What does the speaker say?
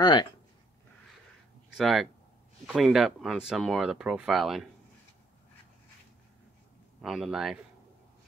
Alright, so I cleaned up on some more of the profiling on the knife.